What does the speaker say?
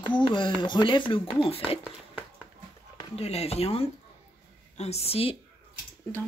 Goût, relève le goût en fait de la viande. Ainsi, dans